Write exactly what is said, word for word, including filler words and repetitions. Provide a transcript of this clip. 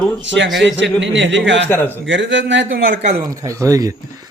शेंगाची चटणी नेली का करायचं. गरजच नाही तुम्हाला कालवण खायची. होय की.